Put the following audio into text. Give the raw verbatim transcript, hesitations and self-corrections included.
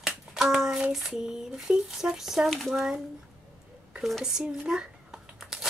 I see the feet of someone called Asuna.